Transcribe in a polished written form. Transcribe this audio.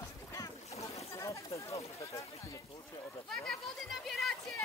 Uwaga, wody nabieracie!